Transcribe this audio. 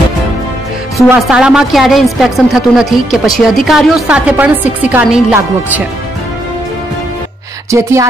શું આ શાળામાં ક્યારેય ઇન્સ્પેક્શન થતું નથી કે પછી અધિકારીઓ સાથે પણ શિક્ષિકાની લાગવગ છે? જેથી આ